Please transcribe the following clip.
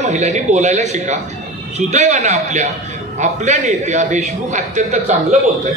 महिलांनी बोलायला शिका. सुदैवानं आपल्या आपल्या नेत्या देशमुख अत्यंत चांगलं बोलतायत.